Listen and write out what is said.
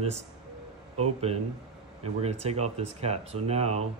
This open, and we're gonna take off this cap. So now